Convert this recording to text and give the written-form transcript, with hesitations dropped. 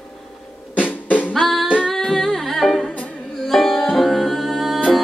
My love.